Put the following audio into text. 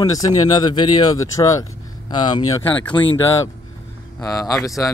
Wanted to send you another video of the truck, you know, kind of cleaned up. Obviously, I